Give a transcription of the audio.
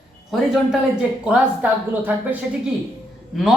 হরিজন্টালের যে ক্রস দাগগুলো থাকবে সেটি কি?